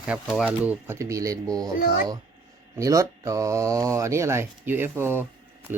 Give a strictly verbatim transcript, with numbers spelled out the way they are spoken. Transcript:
ครับเขาวาดรูปเขาจะมี rainbow ของเขา อันนี้รถอ๋ออันนี้อะไร U F O.